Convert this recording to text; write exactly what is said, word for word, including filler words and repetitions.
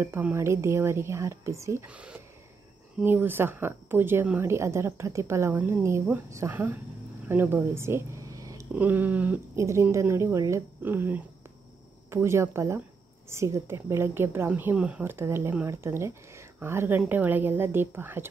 ಮಾಡಿ ದೇವರಿಗೆ ಅರ್ಪಿಸಿ. ನೀವು ಸಹ ಪೂಜೆ ಮಾಡಿ ಅದರ ಪ್ರತಿಫಲವನ್ನು ನೀವು ಸಹ ಅನುಭವಿಸಿ. ಇದರಿಂದ ನೋಡಿ ಒಳ್ಳೆ ಪೂಜಾ ಫಲ ಸಿಗುತ್ತೆ. ಬೆಳಗ್ಗೆ ಬ್ರಾಹ್ಮಿ ಮುಹೂರ್ತದಲ್ಲೇ ಮಾಡ್ತಂದರೆ ಆರು ಗಂಟೆ ಒಳಗೆಲ್ಲ ದೀಪ ಹಚ್ಚ.